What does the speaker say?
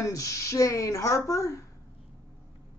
Shane Harper.